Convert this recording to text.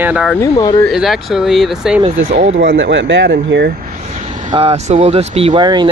And our new motor is actually the same as this old one that went bad in here. So we'll just be wiring